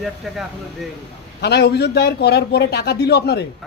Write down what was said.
টাকা এখনো দেয়নি। থানায় অভিযোগ দায়ের করার পরে টাকা দিল আপনারে?